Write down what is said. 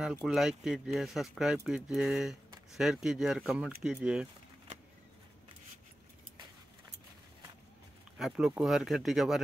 Channel को like कीजिए, subscribe कीजिए, शेयर कीजिए और कमेंट कीजिए। आप लोग को हर खेती के बारे।